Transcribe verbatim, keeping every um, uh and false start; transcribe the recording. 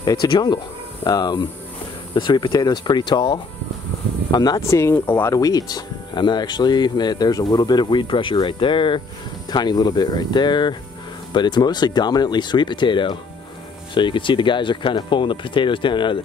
It's a jungle. Um, the sweet potato is pretty tall. I'm not seeing a lot of weeds. I'm actually, there's a little bit of weed pressure right there, tiny little bit right there, but it's mostly dominantly sweet potato. So you can see the guys are kind of pulling the potatoes down out of the